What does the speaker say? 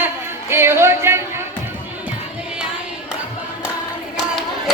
ایہو جیہیاں۔